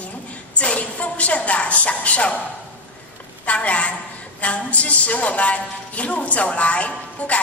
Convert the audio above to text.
最丰盛的享受。当然，能支持我们一路走来不改。